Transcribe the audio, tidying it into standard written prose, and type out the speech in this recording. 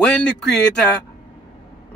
When the Creator